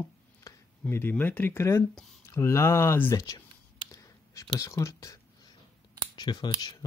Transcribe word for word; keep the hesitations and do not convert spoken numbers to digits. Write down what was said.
milimetri, cred, la zece. Și pe scurt, ce faci?